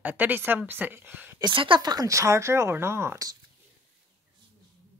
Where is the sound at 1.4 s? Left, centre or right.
Right.